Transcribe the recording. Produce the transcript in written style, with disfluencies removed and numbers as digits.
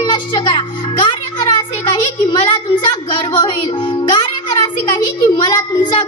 नष्ट करा. कार्य करा असे काही की मला तुमचा गर्व होईल. कार्य करा असे काही की मला तुमचा.